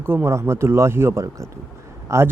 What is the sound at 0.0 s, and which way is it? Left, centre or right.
Speech, right.